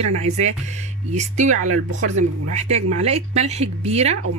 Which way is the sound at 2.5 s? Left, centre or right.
Centre.